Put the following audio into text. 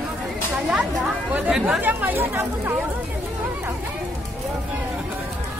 Boleh yang mayan aku tahu.